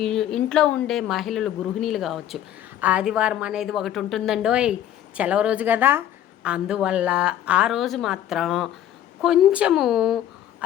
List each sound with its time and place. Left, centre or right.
0.0 s a woman's voice: centre